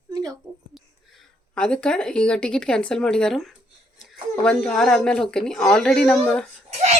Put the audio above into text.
ಅದಕ್ಕೆ ಈಗ ticket cancel ಮಾಡಿದಾರು. ಒಂದು ವಾರ ಆದ್ಮೇಲೆ ಹೋಗ್ತೀನಿ. ಆಲ್ರೆಡಿ ನಮ್ಮ.